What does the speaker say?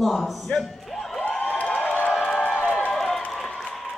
Lost. Yep.